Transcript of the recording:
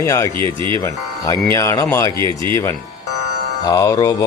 ஆகிய ஜீவன், அஞ்ஞானமாகிய ஜீவன். ஆரோப.